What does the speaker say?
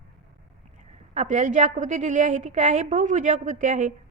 आपल्याला जी आकृती दिली आहे ती काय आहे? बहुभुजाकृती आहे.